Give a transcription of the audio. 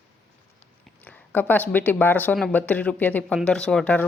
કપાસ બીટી 1232 રૂપિયાથી 1518.